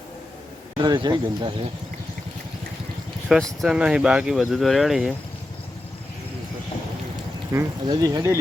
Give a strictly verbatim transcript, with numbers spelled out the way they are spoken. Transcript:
છે ગંદા છે. સ્વસ્થ નહીં, બાકી બધું તો રેડી છે. હમ. હજી હેડેલી.